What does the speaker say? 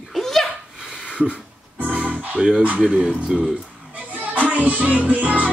Yeah. So yeah, let's get into it.